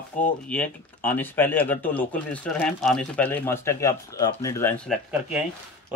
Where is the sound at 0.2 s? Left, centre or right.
Left.